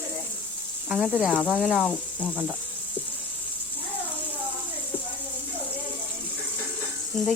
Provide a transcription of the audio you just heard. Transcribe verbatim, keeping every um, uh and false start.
അങ്ങനത്തെ അതങ്ങനെ ആവും, നോക്കണ്ട. എന്താ?